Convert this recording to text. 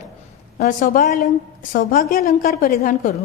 सौभाग्य अलंकार परिधान करून.